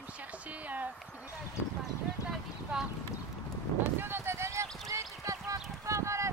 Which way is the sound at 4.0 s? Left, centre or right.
Right.